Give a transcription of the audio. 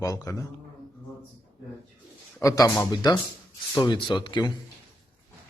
Балка, да? 25. Ота, мабуть, да? 100%.